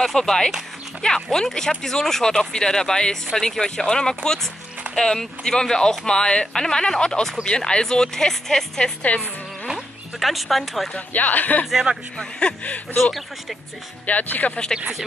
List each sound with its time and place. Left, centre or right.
0.0 s speech: centre
9.7 s speech: centre
10.9 s speech: left
11.6 s speech: centre
12.9 s speech: centre
14.0 s speech: left